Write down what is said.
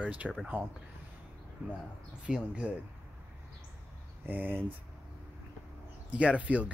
Birds chirping, honk. Nah, I'm feeling good. And you got to feel